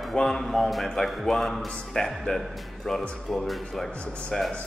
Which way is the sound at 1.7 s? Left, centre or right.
Centre.